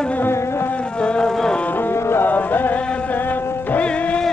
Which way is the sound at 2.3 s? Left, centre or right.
Left.